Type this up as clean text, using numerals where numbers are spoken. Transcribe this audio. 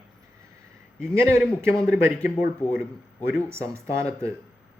ഇങ്ങനെ ഒരു മുഖ്യമന്ത്രി ഭരിക്കുമ്പോൾ പോലും ഒരു സംസ്ഥാനത്ത്